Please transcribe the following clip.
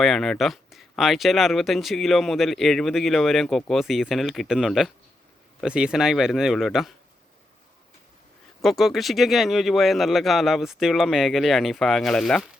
ആണ് കേട്ടോ. ആഴ്ചയിൽ 65 കിലോ മുതൽ 70 കിലോ വരെ കൊക്കോ സീസണിൽ കിട്ടുന്നുണ്ട്. ഇപ്പോൾ സീസണായി വരുന്നതേ ഉള്ളൂ കേട്ടോ. കൊക്കോ കൃഷിക്കൊക്കെ അനുയോജ്യമായ നല്ല കാലാവസ്ഥയുള്ള മേഖലയാണ് ഈ ഭാഗങ്ങളെല്ലാം.